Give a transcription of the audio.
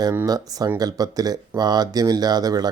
എന്ന സങ്കല്പത്തിൽ വാദ്യമില്ലാതെ.